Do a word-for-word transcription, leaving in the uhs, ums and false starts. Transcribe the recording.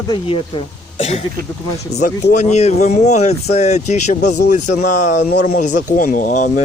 Надаєте будь-який документ, що посвідчує Законні вашу вимоги — це ті, що базуються на нормах закону, а не.